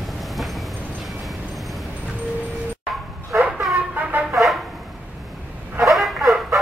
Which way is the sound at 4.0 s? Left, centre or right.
Right.